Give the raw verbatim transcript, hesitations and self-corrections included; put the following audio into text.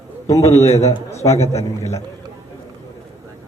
ತುಂಬ ಹೃದಯದ ಸ್ವಾಗತ ನಿಮಗೆಲ್ಲ.